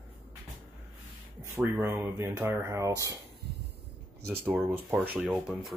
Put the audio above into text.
Free roam of the entire house. This door was partially open for